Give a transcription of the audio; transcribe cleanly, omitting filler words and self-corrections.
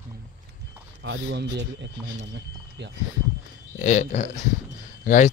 आ जाऊँ हम भी एक महीना में। गाइस।